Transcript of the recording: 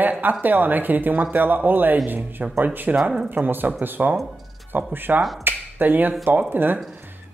É a tela, né? Que ele tem uma tela OLED. Já pode tirar, né? Pra mostrar pro pessoal. Só puxar. Telinha top, né?